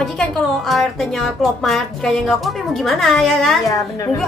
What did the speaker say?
Majikan kalau ART-nya klop, majikannya nggak klop ya mau gimana ya kan? Iya, benar. Mungkin.